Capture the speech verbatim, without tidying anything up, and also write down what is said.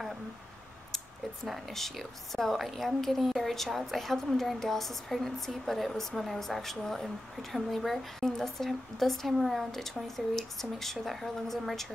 Um, it's not an issue. So I am getting steroid shots. I had them during Dallas's pregnancy, but it was when I was actually in preterm labor. This time, this time around at twenty-three weeks to make sure that her lungs are mature.